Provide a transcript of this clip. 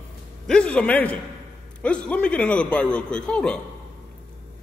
This is amazing. Let me get another bite real quick. Hold up.